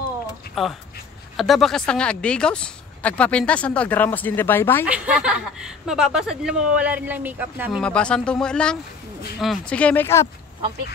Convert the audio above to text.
Oh. Adda ba kasta nga agdigos? Agpapintas, santo agdaramos din di bye-bye. Mababasa din lang, mawawala rin lang makeup namin. Mabasan to mo lang. Sige, make up. Ang.